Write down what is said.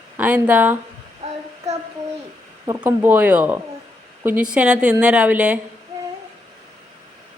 ആ, എന്താ? ഉറക്കം പോയോ? കുഞ്ഞുശന തിന്ന രാവിലെ?